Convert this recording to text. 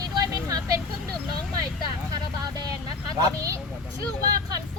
ด้วยไหมคะ เป็นเครื่องดื่มน้องใหม่จากคาราบาวแดงนะคะ ตัวนี้ชื่อว่าคัน